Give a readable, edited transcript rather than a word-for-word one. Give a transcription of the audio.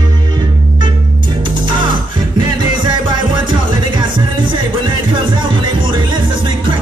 Nowadays everybody want talk like they got something to say, but nothing comes out when they move their lips. That's big crack.